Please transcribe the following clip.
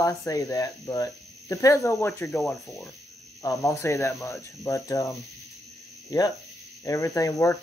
I say that, but depends on what you're going for. I'll say that much. But yep, everything worked.